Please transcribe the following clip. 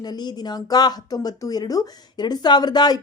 ನಲ್ಲಿ ದಿನಾಂಕ 19/2/2000.